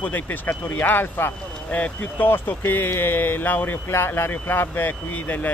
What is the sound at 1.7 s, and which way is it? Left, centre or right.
Speech, left.